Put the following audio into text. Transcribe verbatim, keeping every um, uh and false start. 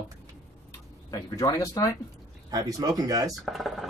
Thank you for joining us tonight. Happy smoking, guys.